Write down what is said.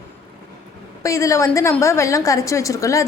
இப்போ இதில் வந்து நம்ம வெல்லம் கரைச்சி வச்சுருக்கோம்ல, அது.